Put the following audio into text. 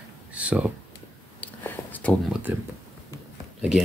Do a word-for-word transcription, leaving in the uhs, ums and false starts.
So, let's talking about them again.